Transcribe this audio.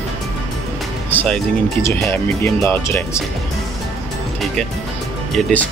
Sizing इनकी जो है मीडियम, लार्ज और एक्सेल है, ठीक है। ये।